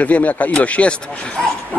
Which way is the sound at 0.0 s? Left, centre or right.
Left.